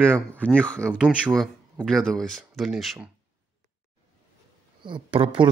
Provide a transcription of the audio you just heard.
В них вдумчиво вглядываясь в дальнейшем.